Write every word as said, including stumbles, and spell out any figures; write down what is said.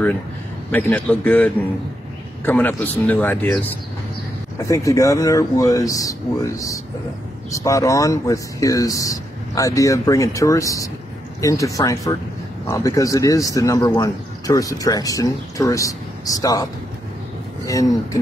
And making it look good and coming up with some new ideas. I think the governor was was uh, spot on with his idea of bringing tourists into Frankfort uh, because it is the number one tourist attraction, tourist stop in Kentucky.